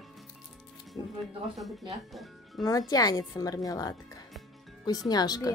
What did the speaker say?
Вроде должна быть мягкая. Но она тянется, мармеладка. Вкусняшка.